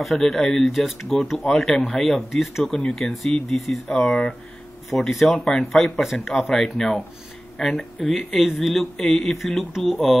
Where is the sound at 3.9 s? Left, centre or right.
Centre.